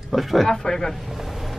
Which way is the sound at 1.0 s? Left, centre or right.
Centre.